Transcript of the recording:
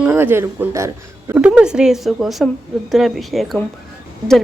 జరుపుకుంటారు. కుటుంబ శ్రేయస్సు కోసం రుద్రాభిషేకం.